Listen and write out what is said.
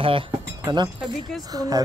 है ना?